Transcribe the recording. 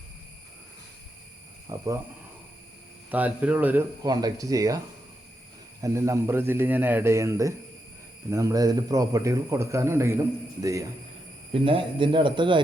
അപ്പോൾ താല്പര്യമുള്ളവർ കോണ്ടാക്റ്റ് ചെയ്യുക. എന്റെ നമ്പർ ഇതിൽ ഞാൻ ആഡ് ചെയ്യുന്നുണ്ട്. പിന്നെ നമ്മുടെ ഏതെങ്കിലും പ്രോപ്പർട്ടികൾ കൊടുക്കാനുണ്ടെങ്കിലും ഇത് ചെയ്യാം. പിന്നെ ഇതിന്റെ അടുത്ത കാര്യം.